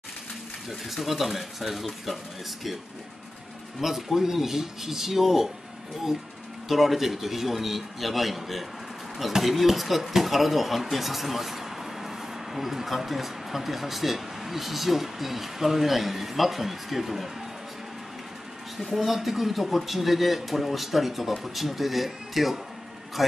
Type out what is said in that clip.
じゃあ、袈裟固めされた時からのエスケープを。まずこういうふうに肘をこう取られてると非常にやばいので、まずエビを使って体を反転させます。こういうふうに反転させて、肘を引っ張られないようにマットにつけるところまでいきます。そしてこうなってくると、こっちの手でこれを押したりとか、こっちの手で手を変え